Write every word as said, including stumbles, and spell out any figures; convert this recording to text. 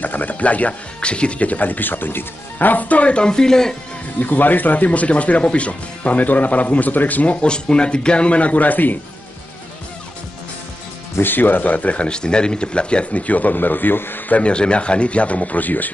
Με τα πλάγια ξεχύθηκε και πάλι πίσω από τον Κιτ. Αυτό ήταν, φίλε! Η κουβαρίστρα θύμωσε και μας πήρε από πίσω. Πάμε τώρα να παραβγούμε στο τρέξιμο, ώσπου να την κάνουμε να κουραστεί. Μισή ώρα τώρα τρέχανε στην έρημη και πλατιά εθνική οδό νούμερο δύο που έμοιαζε με αχανή διάδρομο προσγείωσης.